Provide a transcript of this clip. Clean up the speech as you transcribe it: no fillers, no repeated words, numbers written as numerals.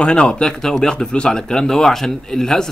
هنا وبتاع وبياخدوا فلوس على الكلام ده، هو عشان الهلس.